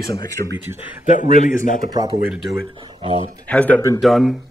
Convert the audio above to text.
Some extra BTUs. That really is not the proper way to do it. Has that been done?